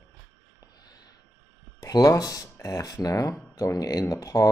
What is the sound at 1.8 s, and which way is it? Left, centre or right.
Speech, left.